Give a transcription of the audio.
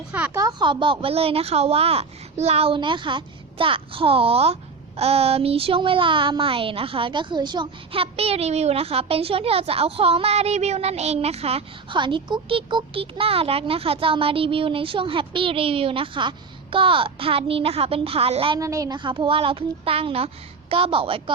ค่ะ ก็ขอบอกไว้เลยนะคะว่าเรานะคะจะขอมีช่วงเวลาใหม่นะคะ ก็คือช่วง Happy Review นะคะ เป็นช่วงที่เราจะเอาของมารีวิวนั่นเองนะคะ ของที่กุ๊กกิ๊กกุ๊กกิ๊กน่ารักนะคะ จะเอามารีวิวในช่วง Happy Review นะคะ ก็ part นี้นะคะเป็น part แรกนั่นเองนะคะ เพราะว่าเราเพิ่งตั้งเนาะก็บอกไว้ก่อน